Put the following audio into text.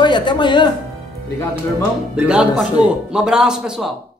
Até amanhã. Obrigado, meu irmão. Obrigado, pastor. Um abraço, pessoal.